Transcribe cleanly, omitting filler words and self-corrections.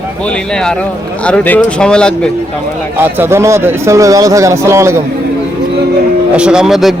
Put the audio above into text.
বলি না, আরো আর একটু সময় লাগবে। সময় লাগবে। আচ্ছা, ধন্যবাদ ইসমাইল ভাই, ভালো থাকেন, আসসালামু আলাইকুম। দর্শক, আমরা দেখব।